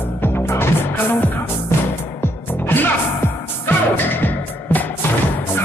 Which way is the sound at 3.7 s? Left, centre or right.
Left.